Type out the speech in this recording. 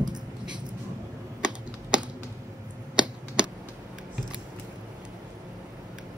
(no speech)